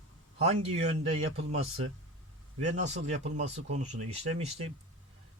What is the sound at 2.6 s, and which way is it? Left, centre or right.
Speech, centre.